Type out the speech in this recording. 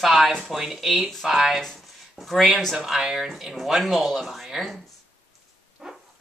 5.85 grams of iron in 1 mole of iron.